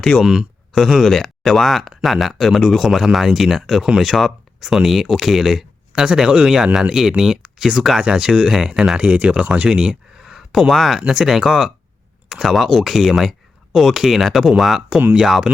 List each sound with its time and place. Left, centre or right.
0.2 s speech: centre
9.0 s speech: right; by 11.0 s centre
11.0 s speech: centre
14.8 s speech: centre